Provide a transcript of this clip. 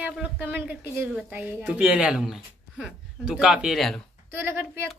आप लोग कमेंट करके जरूर बताइएगा। तू पिए ले आलू मैं। हाँ। तू का पिए ले आलू? तो लगा रुपया।